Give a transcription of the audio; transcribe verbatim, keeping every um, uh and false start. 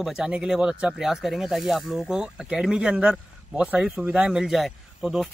बचाने के लिए बहुत अच्छा प्रयास करेंगे ताकि आप लोगों को अकेडमी के अंदर बहुत सारी सुविधाएं मिल जाए। तो दोस्तों।